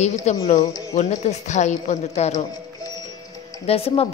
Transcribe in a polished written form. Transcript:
జీవితంలో ఉన్నత స్థాయి పొందుతారు. దశమ.